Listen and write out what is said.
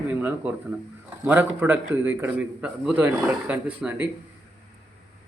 మిమ్మల్ని కోరుతున్నాం. మరొక ప్రొడక్ట్ ఇక్కడ మీకు అద్భుతమైన ప్రొడక్ట్ కనిపిస్తుందండి.